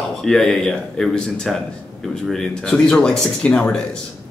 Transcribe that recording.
Yeah. It was intense. It was really intense. So these are like 16-hour days.